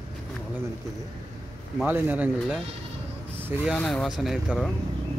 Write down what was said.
வளர்ந்து நிற்கிது. மாலை நேரங்களில் சரியான வாசனை தரும்.